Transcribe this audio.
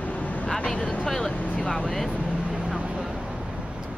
I've been to the toilet for 2 hours.